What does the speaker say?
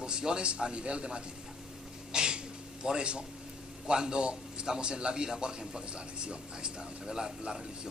Soluciones a nivel de materia. Por eso, cuando estamos en la vida, por ejemplo, es la lección, ahí está otra vez la religión.